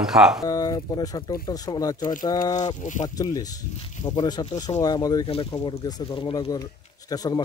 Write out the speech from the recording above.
Kha. 6:45টার সময় না, 6:45 বা 6:45টার সময় আমাদের এখানে খবর গেছে ধর্মনগর স্টেশন।